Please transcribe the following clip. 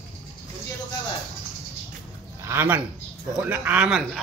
Songon dia do kabar? Aman, pokokna aman.